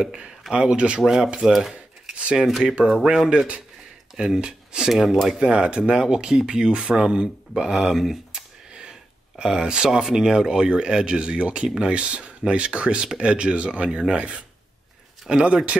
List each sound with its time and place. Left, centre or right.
0.0 s speech: right
1.0 s speech: centre
2.6 s speech: right
4.4 s speech: centre
4.9 s speech: centre
5.4 s speech: right
7.7 s speech: centre
9.4 s speech: right
10.0 s speech: centre; by 15.8 s right